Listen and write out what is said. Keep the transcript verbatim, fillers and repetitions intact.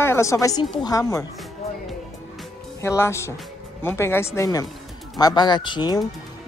Ela só vai se empurrar, amor. Relaxa. Vamos pegar esse daí mesmo. Mais baratinho.